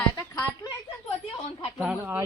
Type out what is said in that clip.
તો ખાટલો એક છે ને ચોથી ઓન ખાટલો. તાણ આ.